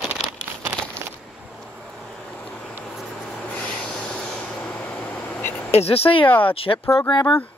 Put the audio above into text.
Is this a chip programmer?